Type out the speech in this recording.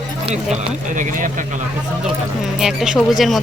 অনেক কালার। এই দেখেন, এই একটা কালার, খুব সুন্দর কালার। একটা সবুজের মধ্যে।